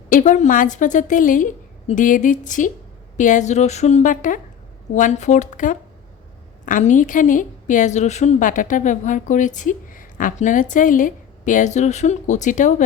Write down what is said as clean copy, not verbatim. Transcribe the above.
এবার মাছ ভাজা তেলেই দিয়ে দিচ্ছি পেঁয়াজ রসুন বাটা 1/4 কাপ। আমি এখানে পেঁয়াজ রসুন বাটাটা ব্যবহার করেছি, আপনারা চাইলে পেঁয়াজ রসুন কুচিটাও।